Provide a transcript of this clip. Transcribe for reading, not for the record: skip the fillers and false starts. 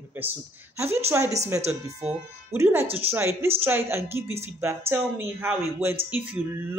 Peppersoup. Have you tried this method before? Would you like to try it? Please try it and give me feedback. Tell me how it went if you